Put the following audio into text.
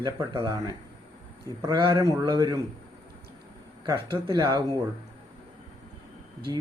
വിലപ്പെട്ടതാണ്. ഇപ്രകാരമുള്ളവരും കഷ്ടത്തിലാകുമ്പോൾ.